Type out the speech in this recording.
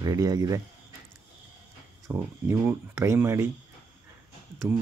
ರೆಡಿಯಾಗಿದೆ. ಸೊ ನೀವು ಟ್ರೈ ಮಾಡಿ ತುಂಬ.